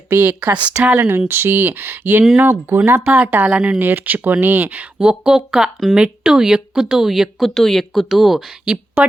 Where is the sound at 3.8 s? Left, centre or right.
Right.